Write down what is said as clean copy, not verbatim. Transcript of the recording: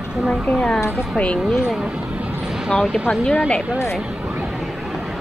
Cái mấy cái thuyền dưới đây ngồi chụp hình dưới đó đẹp lắm các bạn.